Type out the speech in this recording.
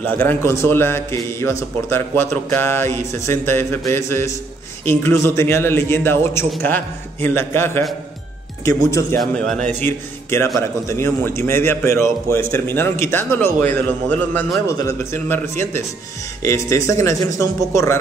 La gran consola que iba a soportar 4K y 60 FPS. Incluso tenía la leyenda 8K en la caja, que muchos ya me van a decir que era para contenido multimedia, pero pues terminaron quitándolo, güey, de los modelos más nuevos, de las versiones más recientes. Esta generación está un poco rara.